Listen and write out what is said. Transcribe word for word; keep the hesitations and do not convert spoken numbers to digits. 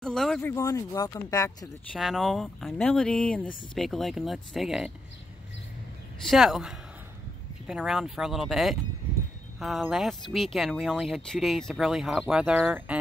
Hello everyone and welcome back to the channel. I'm Melody and this is Bagel Egg and Let's Dig It. So, if you've been around for a little bit, uh, last weekend we only had two days of really hot weather.